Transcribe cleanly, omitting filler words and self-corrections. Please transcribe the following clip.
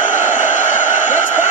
Gets back.